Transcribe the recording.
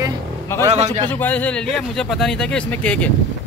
मगर चुप चुप से ले लिया, मुझे पता नहीं था कि इसमें केक है।